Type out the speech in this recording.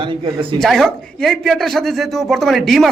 যাই হোক, এই পেয়ারটার সাথে যেহেতু বর্তমানে ডিম।